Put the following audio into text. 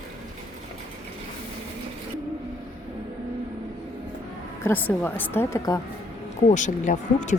Красива естетика, кошик для фруктів.